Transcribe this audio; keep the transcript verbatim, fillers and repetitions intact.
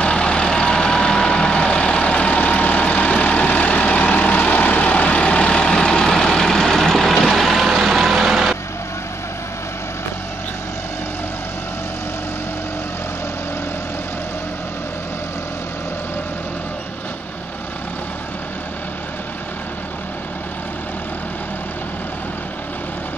(no speech)